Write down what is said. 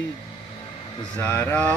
Jara.